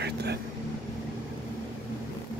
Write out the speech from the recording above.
Right then.